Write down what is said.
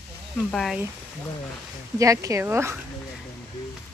Vaya. Ya quedó.